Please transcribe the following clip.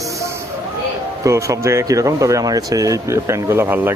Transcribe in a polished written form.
তো সব জায়গায় একই রকম, তবে আমার কাছে এই প্যান্টগুলো ভালো লাগে।